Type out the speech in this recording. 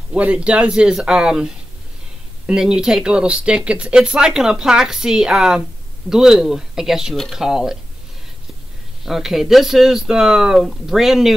What it does is, and then you take a little stick. It's like an epoxy glue, I guess you would call it. Okay, this is the brand new.